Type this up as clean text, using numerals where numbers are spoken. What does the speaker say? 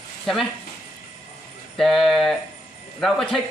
ใช่ไหม แต่ เราก็ใช้